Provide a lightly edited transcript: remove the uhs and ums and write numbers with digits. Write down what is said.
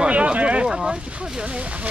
啊，无是看著彼。